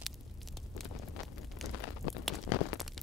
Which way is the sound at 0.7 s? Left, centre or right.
Left.